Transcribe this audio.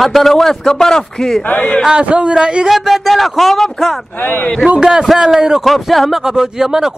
Haddana weeska barafkii aasou yidhaa iga beddela koobabkan. Muggaasaa la yidhi koobshaah ma qaboojiya mana.